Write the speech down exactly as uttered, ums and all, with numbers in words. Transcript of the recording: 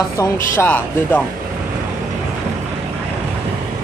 Poisson chat dedans.